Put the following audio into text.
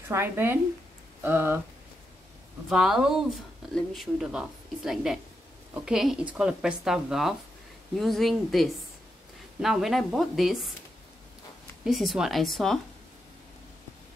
Triban, a valve. Let me show you the valve. It's like that. Okay, it's called a Presta valve. Using this. Now when I bought this, this is what I saw.